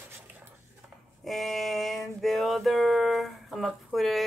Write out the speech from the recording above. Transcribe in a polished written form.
And the other, I'm gonna put it.